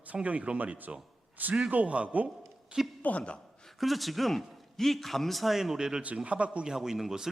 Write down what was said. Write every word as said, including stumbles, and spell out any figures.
성경이 그런 말 있죠. 즐거워하고 기뻐한다. 그래서 지금 이 감사의 노래를 지금 하박국이 하고 있는 것을.